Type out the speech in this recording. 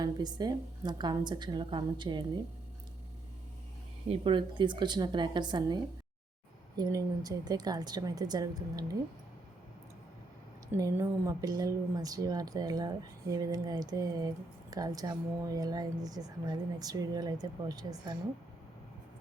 అనిపిస్తే నాకు కామెంట్ సెక్షన్లో కామెంట్ చేయండి. ఇప్పుడు తీసుకొచ్చిన క్రాకర్స్ అన్నీ ఈవినింగ్ నుంచి అయితే కాల్చడం అయితే జరుగుతుందండి. నేను మా పిల్లలు మా శ్రీవారితో ఏ విధంగా అయితే కాల్చాము, ఎలా ఎంజాయ్ చేసాము అనేది నెక్స్ట్ వీడియోలో అయితే పోస్ట్ చేస్తాను.